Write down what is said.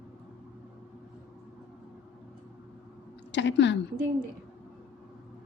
Sakit, ma'am. Hindi, hindi.